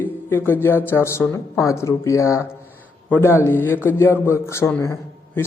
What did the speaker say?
1405 રૂપિયા, વડાલી 1220.